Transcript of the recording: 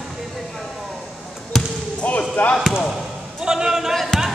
Oh, it's dodgeball. Well, no, not.